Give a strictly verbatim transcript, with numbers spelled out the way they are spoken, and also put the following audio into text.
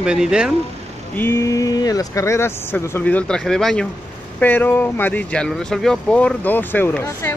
Benidorm y en las carreras se nos olvidó el traje de baño, pero Mari ya lo resolvió por dos euros. Dos.